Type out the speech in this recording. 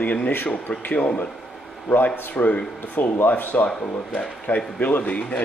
The initial procurement right through the full life cycle of that capability.